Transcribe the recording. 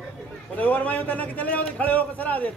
उधर और मैं उतर के चले जाओ, खड़े होकर सरा दे।